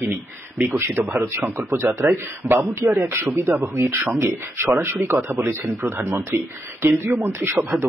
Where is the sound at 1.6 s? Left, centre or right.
Right.